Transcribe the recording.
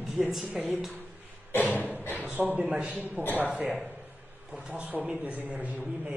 Diantsika eto, nous sommes des machines pour quoi faire? Pour transformer des énergies, oui, mais.